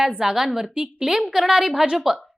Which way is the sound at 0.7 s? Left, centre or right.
Right.